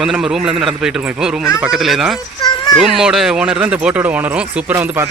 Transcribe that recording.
வந்து நம்ம ரூம்லேருந்து நடந்து போயிட்டு இருக்கோம். இப்போ ரூம் வந்து பக்கத்துலேயே தான். ரூமோட ஓனர் தான் இந்த போட்டோட ஓனரும். சூப்பராக வந்து பார்த்து.